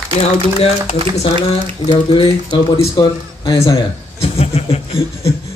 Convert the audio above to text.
Ini albumnya, nanti ke sana tinggal pilih, kalau mau diskon tanya saya.